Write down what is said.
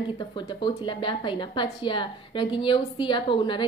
Tofauti tofauti, labda hapa ina patch ya rangi nyeusi, hapa una rangi.